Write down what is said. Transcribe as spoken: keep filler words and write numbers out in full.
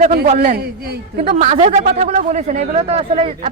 এখন বললেন, কিন্তু মাঝে যে কথাগুলো বলেছেন এগুলো তো আসলে।